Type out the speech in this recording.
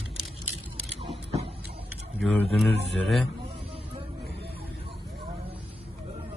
Gördüğünüz üzere.